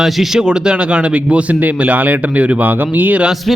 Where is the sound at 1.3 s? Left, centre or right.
Right.